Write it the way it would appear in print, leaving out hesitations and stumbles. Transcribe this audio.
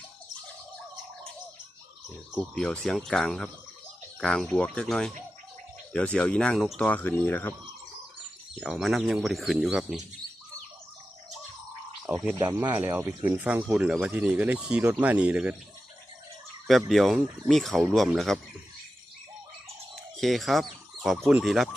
กุกเดียวเสียงกลางครับ กลางบวกจักหน่อย เดี๋ยวเสียวอีนางนกต่อขึ้นนี้แล้วครับ เอามานำยังบ่ได้ขึ้นอยู่ครับนี่ เอาเพชรดำมาเลยเอาไปขึ้นฟังพุ่นแล้วว่าที่นี่ก็เลยขี่รถมานี่แล้วก็ แป๊บเดียวมีเขาร่วมแล้วครับ โอเคครับ ขอบคุณที่รับ